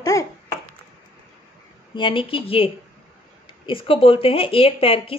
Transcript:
है, यानी कि ये इसको बोलते हैं एक पैर की।